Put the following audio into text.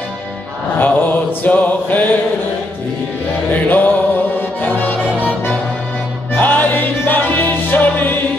העוד זוכרת לילות האם במשעולים.